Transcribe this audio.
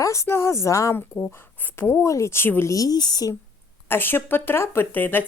Прекрасного замку, в полі чи в лісі. А щоб потрапити на